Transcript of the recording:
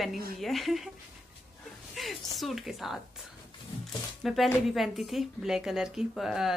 पहनी हुई है सूट के साथ। मैं पहले भी पहनती थी ब्लैक कलर की,